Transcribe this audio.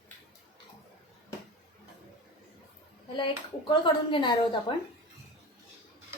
ह्याला एक उकळ काढून घेणार आहोत आपण.